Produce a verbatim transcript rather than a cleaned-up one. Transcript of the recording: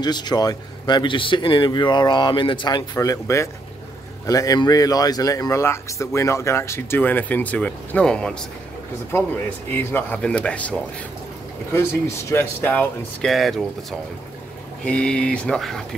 Just try maybe just sitting in with your arm in the tank for a little bit and let him realise and let him relax that we're not gonna actually do anything to him. No one wants it, because the problem is he's not having the best life. Because he's stressed out and scared all the time, he's not happy.